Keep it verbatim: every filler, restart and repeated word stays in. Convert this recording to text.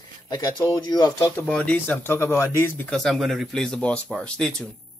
Like I told you, I've talked about this. I'm talking about this because I'm gonna replace the bus bar. Stay tuned.